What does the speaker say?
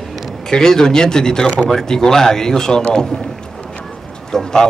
Credo niente di troppo particolare, io sono Don Paolo.